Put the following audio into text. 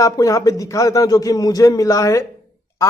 आपको यहाँ पे दिखा देता हूँ जो कि मुझे मिला है।